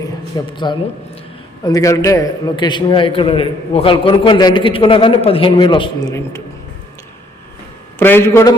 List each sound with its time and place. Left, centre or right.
0.5 s a man's voice: centre
7.9 s a man's voice: centre